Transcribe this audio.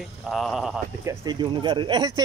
Dekat Stadium Negara.